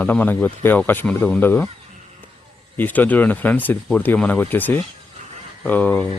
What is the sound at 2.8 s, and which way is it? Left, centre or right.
Speech, centre.